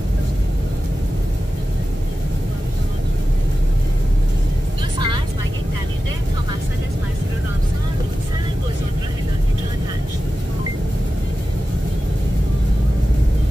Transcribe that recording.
2 ساعت و 1 دقیقه تا مقصد از مسیر رامسر سر بزرگراه لاهیجان رشت.